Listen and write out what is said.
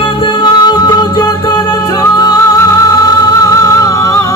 تنهنجي در جو.